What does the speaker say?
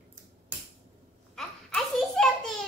I see something.